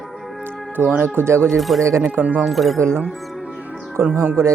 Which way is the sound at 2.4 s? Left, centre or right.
Centre.